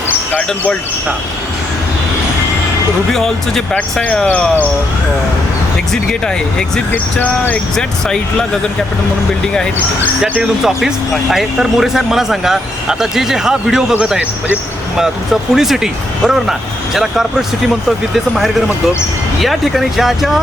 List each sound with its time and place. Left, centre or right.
3.1 s speech: centre
5.9 s speech: centre
6.9 s speech: left
7.8 s speech: centre
10.4 s speech: centre
14.9 s speech: centre